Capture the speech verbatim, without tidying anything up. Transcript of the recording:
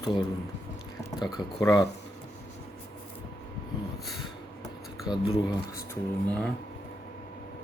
Сторону. Так акуратно. От. Така друга сторона.